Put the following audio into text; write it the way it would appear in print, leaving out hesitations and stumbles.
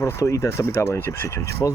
Prostu idę sobie gałęzie przyciąć, bo